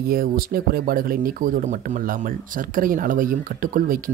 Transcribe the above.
உஷ்ண குறைபாடுகளை நீக்குவதோடு மட்டுமல்லாமல் சர்க்கரையின் அளவையும் கட்டுக்குள் வைக்கின்றது.